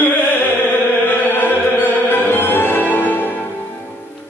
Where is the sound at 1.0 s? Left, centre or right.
Left.